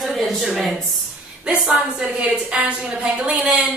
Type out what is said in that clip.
With Instruments. This song is dedicated to Angelina Pangilinan.